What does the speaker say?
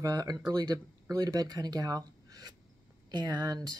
An early to bed kind of gal. And